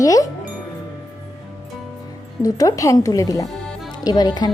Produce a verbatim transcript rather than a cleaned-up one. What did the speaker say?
দিয়ে দুটো ঠ্যাং তুলে দিলাম। এবার এখানে।